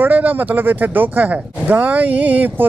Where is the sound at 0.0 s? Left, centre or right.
Right.